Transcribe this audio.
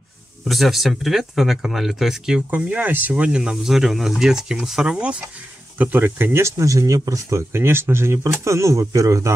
Друзья, всем привет! Вы на канале ToysKiev.com. И сегодня на обзоре у нас детский мусоровоз, который, конечно же, непростой. Конечно же, непростой. Ну, во-первых, да,